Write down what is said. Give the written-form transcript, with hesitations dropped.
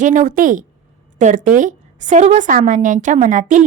नव्हते, तर ते सर्वसामान्यांच्या मनातील.